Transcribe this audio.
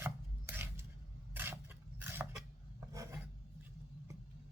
(no speech)